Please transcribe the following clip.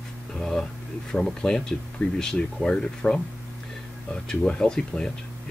from a plant it previously acquired it from to a healthy plant.